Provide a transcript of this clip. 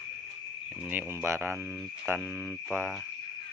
Ini umbaran tanpa.